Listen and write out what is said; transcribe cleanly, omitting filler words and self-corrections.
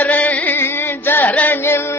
சரணில்.